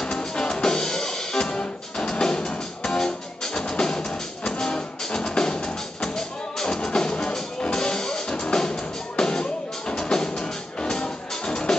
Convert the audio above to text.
(no speech)